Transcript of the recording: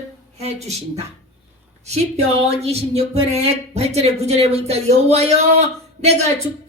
해주신다. 시편 26편의 8절에 9절에 보니까 여호와여 내가